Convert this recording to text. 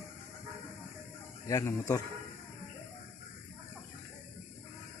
Yan ang motor.